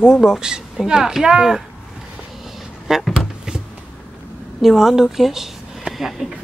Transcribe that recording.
Woolbox, denk ik. Ja. Nieuwe handdoekjes. Ja, ik